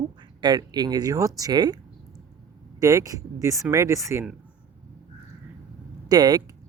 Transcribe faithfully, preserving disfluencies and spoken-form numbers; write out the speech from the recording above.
এর ইংরেজি হচ্ছে Take this medicine. Take.